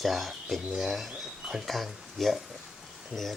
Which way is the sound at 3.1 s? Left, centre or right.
Right.